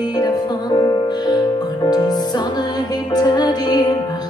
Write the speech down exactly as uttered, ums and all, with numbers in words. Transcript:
Davon und die Sonne hinter dir macht.